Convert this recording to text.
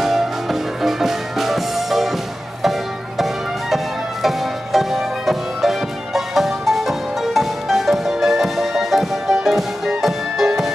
(no speech)